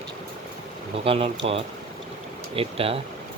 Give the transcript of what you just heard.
ঢোকানোর পর এটা।